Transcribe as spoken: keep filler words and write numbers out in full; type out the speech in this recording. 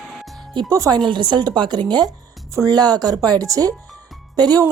இப்போ final result பார்க்குறீங்க, ஃபுல்லாக கருப்பாயிடுச்சு. பெரியவங்க.